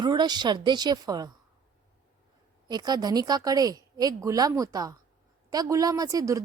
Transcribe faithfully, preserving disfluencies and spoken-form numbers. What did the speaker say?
दृढ श्रद्धेचे फळ. एका धनिकाकडे एक गुलाम होता. त्या गुलामाचे दुर्.